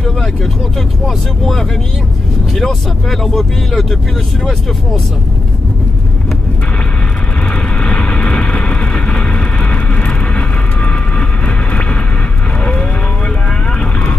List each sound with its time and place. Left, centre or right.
1.0 s speech: centre
7.8 s vehicle: centre